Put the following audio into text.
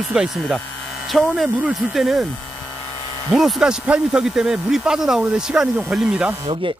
수가 있습니다. 처음에 물을 줄 때는 물호스가 18m이기 때문에 물이 빠져나오는데 시간이 좀 걸립니다. 여기에.